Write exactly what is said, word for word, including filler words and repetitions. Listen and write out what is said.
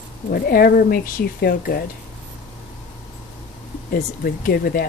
Whatever makes you feel good is with good with that.